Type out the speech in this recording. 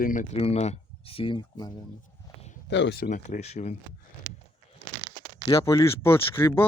Метрів на 7, мабуть. Та ось на криші він. Я поліз подшкрібав.